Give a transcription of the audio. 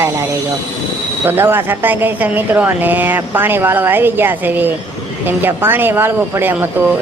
રહેજો. તો દવા છટાઈ ગઈ છે મિત્રો, અને પાણી વાળવા આવી ગયા છે એવી, કેમ કે પાણી વાળવું પડે એમ હતું.